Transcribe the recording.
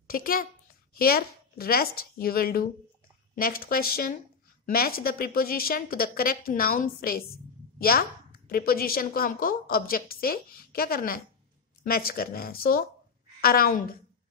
ठीक है, here rest you will do. Next question, match the preposition to the correct noun phrase. या preposition को हमको object से क्या करना है, मैच करना है। So around.